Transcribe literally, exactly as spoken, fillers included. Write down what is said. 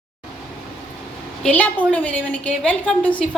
எல்லா புகழும் இறைவனுக்கே. Welcome to Shifa.